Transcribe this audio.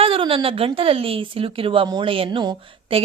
ಯಾರಾದರೂ ನನ್ನ ಗಂಟಲಲ್ಲಿ ಸಿಲುಕಿರುವ ಮೂಳೆಯನ್ನು.